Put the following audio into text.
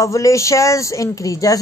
ओवुलेशंस increase. जैसे।